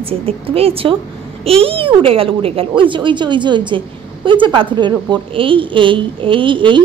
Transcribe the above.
যে দেখতে পেয়েছো, এই উড়ে গেল, উড়ে গেল, ওই যে ওই যে ওই যে ওই যে ওই যে পাথরের ওপর, এই এই এই এই।